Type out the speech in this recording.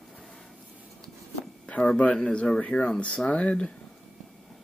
Power button is over here on the side.